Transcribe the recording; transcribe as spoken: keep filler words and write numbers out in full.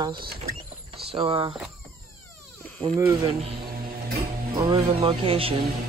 So, uh, we're moving. We're moving location.